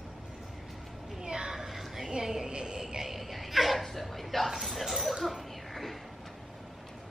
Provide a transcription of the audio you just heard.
Yeah. So I thought so. Come here.